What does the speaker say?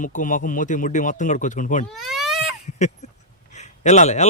ముక్కు మొఖం మూతి ముడ్డి మొత్తం కడుక్కొచ్చుకోండి పోండి. వెళ్ళాలి.